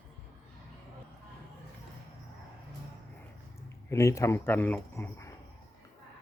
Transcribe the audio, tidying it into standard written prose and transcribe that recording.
อันนี้ทำกันนก